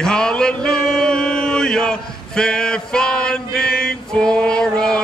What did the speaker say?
Hallelujah, fair funding for.